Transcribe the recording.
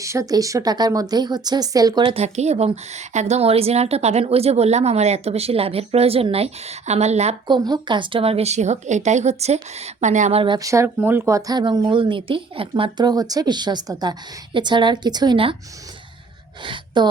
2200-2300 টাকার মধ্যেই হচ্ছে সেল করে থাকি এবং একদম অরিজিনালটা পাবেন। ওই যে বললাম, আমার এত বেশি লাভের প্রয়োজন নাই, আমার লাভ কম হোক কাস্টমার বেশি হোক, এটাই হচ্ছে মানে আমার ব্যবসার মূল কথা এবং মূল নীতি, একমাত্র হচ্ছে বিশ্বস্ততা, এছাড়া আর কিছুই না। তো।